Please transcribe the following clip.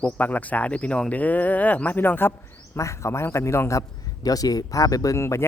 ปกปักรักษาเด้อพี่น้องเด้อมาพี่น้องครับมาเข้ามาทำกันพี่น้องครับเดี๋ยวสิพาไปเบิ่งบรรยา